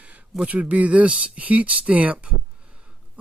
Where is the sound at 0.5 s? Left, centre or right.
Right.